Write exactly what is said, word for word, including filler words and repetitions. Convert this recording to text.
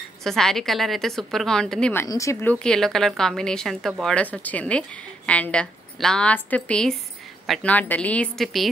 So sari colour అయితే సూపర్గా ఉంటుంది. మంచి బ్లూకి ఎల్లో కలర్ కాంబినేషన్తో బార్డర్స్ వచ్చింది. And last piece but not the least piece.